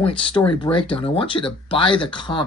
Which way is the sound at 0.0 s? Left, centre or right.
Centre.